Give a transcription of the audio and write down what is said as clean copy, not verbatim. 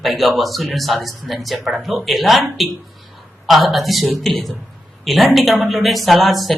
పైగా వసూళ్లను సాధిస్తుందని చెప్పడంలో ఎలాంటి అతిశయోక్తి లేదు. ఇలాంటి క్రమంలోనే సలార్.